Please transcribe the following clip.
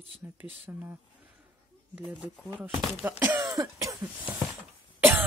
Написано для декора что-то.